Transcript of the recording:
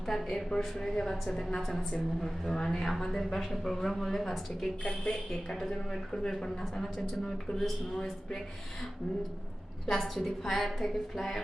এরপর শুরু হয়ে যায় বাচ্চাদের নাচানাচির মুহূর্ত। মানে আমাদের বাসায় প্রোগ্রাম হলে ফার্স্টে কেক কাটবে, কেক কাটার জন্য ওয়েট করবে, এরপর নাচানাচির জন্য ওয়েট করবে, snow spray, plus যদি ফায়ার থাকে।